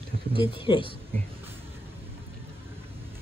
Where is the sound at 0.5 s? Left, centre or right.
Centre.